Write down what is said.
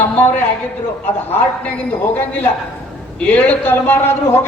ನಮ್ಮವರೇ ಆಗಿದ್ರು ಅದು ಹಾರ್ಟ್ನಾಗಿಂದ ಹೋಗಂಗಿಲ್ಲ. 7 ತಲೆಮಾರಾದ್ರೂ ಹೋಗ.